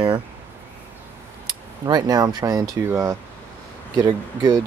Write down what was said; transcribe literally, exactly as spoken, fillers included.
There. And right now I'm trying to uh, get a good